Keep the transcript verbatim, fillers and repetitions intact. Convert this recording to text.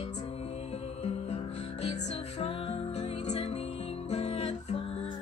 It's so frightening but fun.